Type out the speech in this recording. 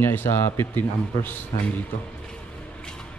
Niya is 15 amperes nandito.